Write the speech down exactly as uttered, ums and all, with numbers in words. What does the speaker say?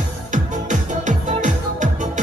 (no speech)